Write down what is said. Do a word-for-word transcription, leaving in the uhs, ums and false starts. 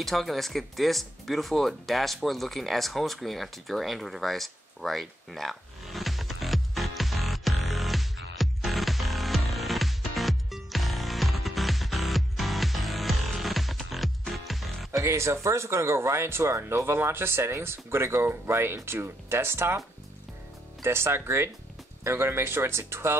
Talking, let's get this beautiful dashboard looking as home screen onto your Android device right now. Okay, so first we're gonna go right into our Nova Launcher settings. We're gonna go right into desktop, desktop grid, and we're gonna make sure it's a twelve.